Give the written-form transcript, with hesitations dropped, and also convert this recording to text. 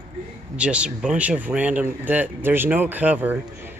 Just a bunch of random, that there's no cover.